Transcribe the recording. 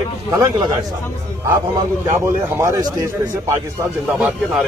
कलंक लगाए साहब। आप हमारे को क्या बोले, हमारे स्टेज पे से पाकिस्तान जिंदाबाद के नारे।